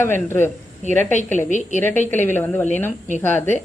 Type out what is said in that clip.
வென்று இரட்டை கிளவி. இரட்டை கிளவியில் வந்து வல்லினம் மிகாது.